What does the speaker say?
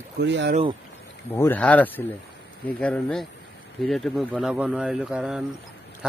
কৰি আৰু বহুত হাৰ আছিলে, সেইকাৰণে ভিডিঅ'টো মই বনাব নোৱাৰিলোঁ, কাৰণ।